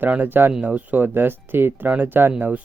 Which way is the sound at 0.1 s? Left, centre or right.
Right.